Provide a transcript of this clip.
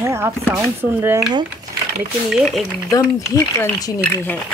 आप साउंड सुन रहे हैं, लेकिन ये एकदम भी क्रंची नहीं है।